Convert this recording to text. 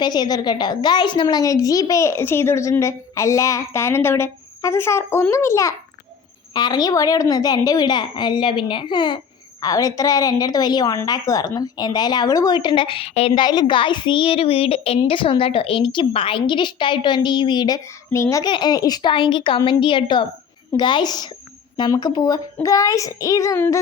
പേ ചെയ്ത് കൊടുക്കട്ടോ. ഗായ്സ്, നമ്മളങ്ങനെ ജി പേ ചെയ്ത് കൊടുത്തിട്ടുണ്ട്. അല്ല, താനെന്താ അവിടെ? അത് സാർ, ഒന്നുമില്ല. ഇറങ്ങി പോടെ അവിടെ നിന്ന്, ഇത് എന്റെ വീടാ. അല്ല പിന്നെ അവൾ ഇത്ര നേരം എന്റെ അടുത്ത് വലിയ ഉണ്ടാക്കുമായിരുന്നു. എന്തായാലും അവൾ പോയിട്ടുണ്ട്. എന്തായാലും ഗായ്സ്, ഈ ഒരു വീട് എന്റെ സ്വന്തം കേട്ടോ. എനിക്ക് ഭയങ്കര ഇഷ്ടമായിട്ടോ എന്റെ ഈ വീട്. നിങ്ങൾക്ക് ഇഷ്ടമായെങ്കിൽ കമൻറ്റ് ചെയ്യട്ടോ. ഗായ്സ്, നമുക്ക് പോവാ. ഗായ്സ്, ഇതെന്ത്?